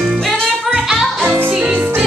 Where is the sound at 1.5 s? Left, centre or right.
Right.